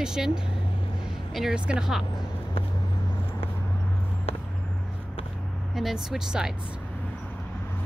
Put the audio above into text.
And you're just gonna hop. And then switch sides.